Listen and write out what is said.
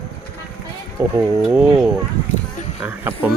โอ้โห อ่ะครับผม